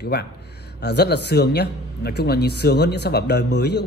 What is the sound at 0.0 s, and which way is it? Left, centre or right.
A man's voice, left.